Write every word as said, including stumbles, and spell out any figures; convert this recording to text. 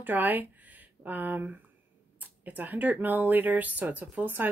Dry. Um, it's a hundred milliliters, so it's a full-size.